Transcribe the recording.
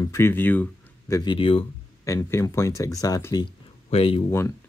Preview the video and pinpoint exactly where you want